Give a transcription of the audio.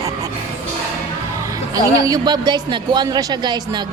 Ang inyong yubab, guys, nagkuan ra siya, guys, nag.